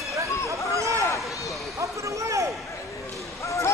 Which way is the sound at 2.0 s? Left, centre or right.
Right.